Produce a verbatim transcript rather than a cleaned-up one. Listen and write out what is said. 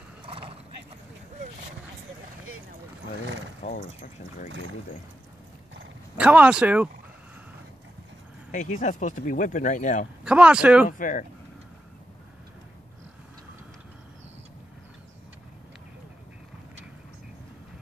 Well, they didn't follow instructions very good, did they? Come on, Sue. Hey, he's not supposed to be whipping right now. Come on, Sue. That's not fair.